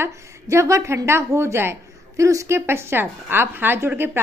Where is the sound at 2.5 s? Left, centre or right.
Right.